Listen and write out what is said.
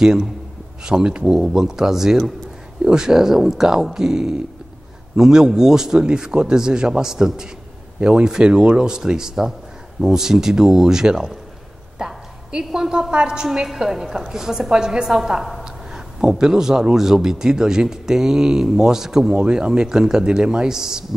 Pequeno, somente o banco traseiro. E o Chess é um carro que, no meu gosto, ele ficou a desejar bastante. É o inferior aos três, tá? No sentido geral. Tá. E quanto à parte mecânica, o que você pode ressaltar? Bom, pelos valores obtidos, a gente mostra que o móvel, a mecânica dele é mais